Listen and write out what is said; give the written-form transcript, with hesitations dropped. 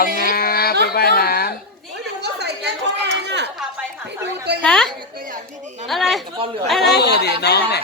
งาไปว่ายน้ำ ดูก็ใส่กันเขาเองอ่ะ ฮะ อะไร อะไร เออดิน้องเนี่ย